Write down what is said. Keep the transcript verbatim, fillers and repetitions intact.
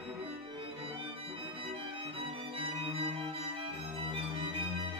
(no speech)